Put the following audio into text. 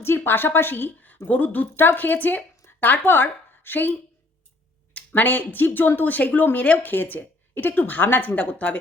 পাশাপাশি গরুর দুধটাও খেয়েছে, তারপর সেই মানে জীবজন্তু সেইগুলো মেরেও খেয়েছে। এটা একটু ভাবনা চিন্তা করতে হবে।